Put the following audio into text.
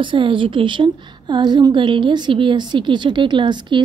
Education. आज हम करेंगे CBSE की छठे क्लास की।